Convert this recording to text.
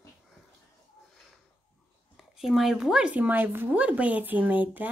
Se mai vor, se mai vor băieții mei, da?